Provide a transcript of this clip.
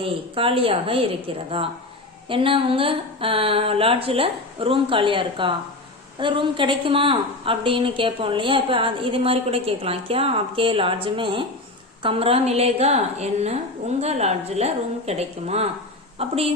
காலியாக இருக்கிறதா? என்ன, உங்கள் லாட்ஜில் ரூம் காலியாக இருக்கா? அது ரூம் கிடைக்குமா அப்படின்னு கேட்போம் இல்லையா? இப்போ இது மாதிரி கூட கேட்கலாம். கியா ஆப்கே லாட்ஜ் மே கம்ரா மிலேகா? என்ன, உங்கள் லாட்ஜில் ரூம் கிடைக்குமா அப்படி.